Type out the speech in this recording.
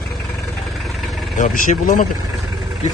Ya bir şey bulamadık. Bir